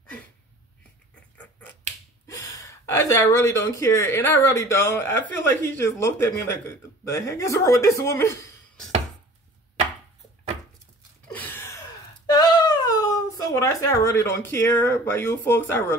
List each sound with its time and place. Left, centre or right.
2.2 s speech: centre
11.3 s a sound: centre
12.3 s speech: centre